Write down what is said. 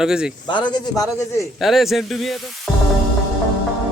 KG. 12 KG, 12 KG. আরে সেন্টু মিয়া তো।